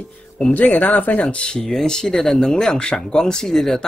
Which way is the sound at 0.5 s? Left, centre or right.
Left.